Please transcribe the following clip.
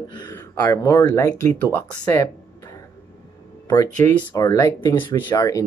Are more likely to accept, purchase, or like things which are in